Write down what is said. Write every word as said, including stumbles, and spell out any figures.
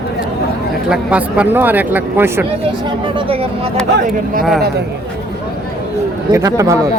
এক লাখ পাঁচপান্ন আর এক লাখ পঁয়ষট্টি। সামনেটা দেখেন, মাথাটা দেখেন, মাথাটা হ্যাঁ, দেখেন। গেটআপটা ভালো আছে।